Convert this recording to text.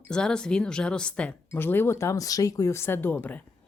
Зараз він вже росте. Можливо, там з шийкою все добре.